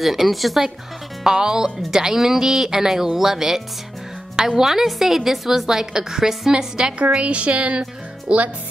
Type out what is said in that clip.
And it's just like all diamondy, and I love it. I want to say this was like a Christmas decoration. Let's